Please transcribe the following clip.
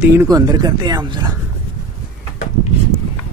Tin को अंदर करते हैं हम ज़रा।